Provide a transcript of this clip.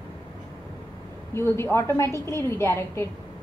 You will be automatically redirected.